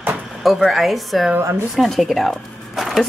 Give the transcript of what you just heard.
Over ice, so I'm just going to take it out. This